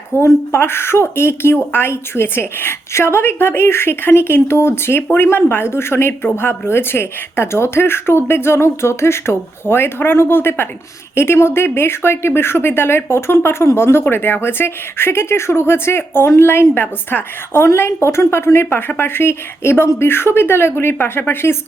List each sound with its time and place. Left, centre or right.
0.1 s speech: left